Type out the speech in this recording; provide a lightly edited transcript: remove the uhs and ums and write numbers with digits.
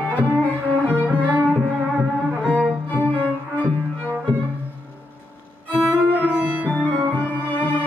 (no speech)